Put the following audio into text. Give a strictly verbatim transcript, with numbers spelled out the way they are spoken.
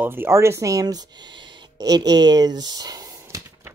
Of the artist names. It is.